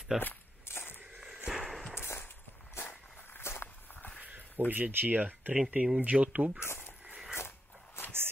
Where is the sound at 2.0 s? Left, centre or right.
Left.